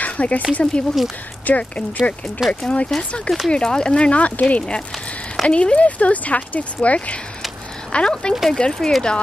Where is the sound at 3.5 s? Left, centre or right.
Centre.